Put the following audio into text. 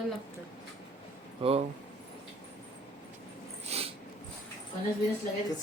लागतं. हो. फणस बिनस लगेच.